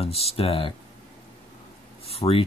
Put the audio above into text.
Stack. Free.